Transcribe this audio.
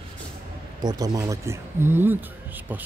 Porta-mala aqui muito espaçoso.